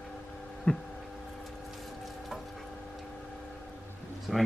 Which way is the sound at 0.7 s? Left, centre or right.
Centre.